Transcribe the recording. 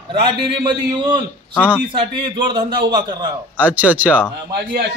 राजडेरीमध्ये येऊन शेतीसाठी जोडधंदा उभा करणार आहोत. अच्छा अच्छा. माझी अशी.